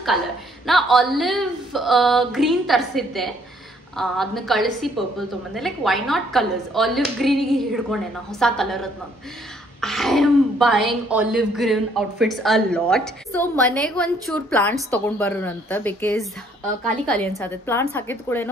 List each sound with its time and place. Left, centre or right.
0.7 s a woman's voice: centre